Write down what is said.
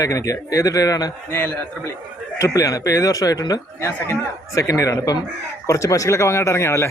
Technique ഏത് ട്രേഡാണ്? Triple ആണ്. ഇപ്പോൾ ഏത് വർഷമായിട്ടുണ്ട്? ഞാൻ second year. Second year ആണ്. ഇപ്പം കുറച്ച് പശുക്കളൊക്കെ വാങ്ങാനായിട്ട് ഇറങ്ങിയാണല്ലേ?